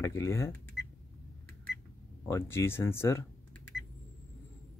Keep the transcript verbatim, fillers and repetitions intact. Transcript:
के लिए है, और जी सेंसर।